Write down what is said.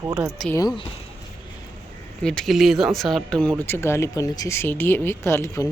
பூராத்தையும் வெட்டுக்கிளி தான் சாப்பிட்டு முடித்து காலி பண்ணிச்சு, செடியவே காலி பண்ணி.